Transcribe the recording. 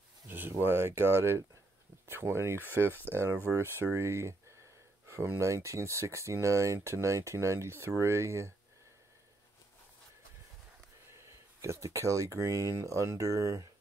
This is why I got it. 25th anniversary from 1969 to 1993. Got the Kelly Green under.